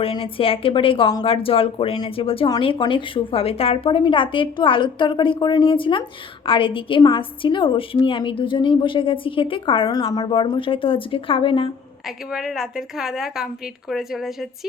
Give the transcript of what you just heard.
এনেছে, একেবারে গঙ্গার জল করে এনেছে, বলছে অনেক অনেক সুখ হবে। তারপরে আমি রাতে একটু আলুর তরকারি করে নিয়েছিলাম, আর এদিকে মাছ ছিল। রশ্মি আমি দুজনেই বসে গেছি খেতে, কারণ আমার বরমশাই তো আজকে খাবে না। একেবারে রাতের খাওয়া দাওয়া কমপ্লিট করে চলে এসেছি।